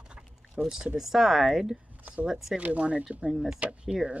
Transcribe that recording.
goes to the side. So let's say we wanted to bring this up here.